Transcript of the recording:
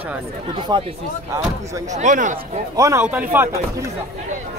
Utufate sisi. Ona, ona utanifata, sikiliza.